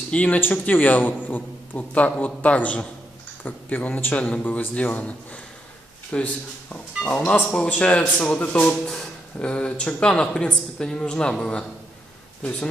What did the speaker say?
И начертил я вот так же, как первоначально было сделано. То есть, а у нас получается вот эта вот черта, она в принципе-то не нужна была. То есть у